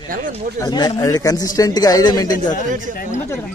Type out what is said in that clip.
అది కన్సిస్టెంట్గా idea maintain చేస్తుంది.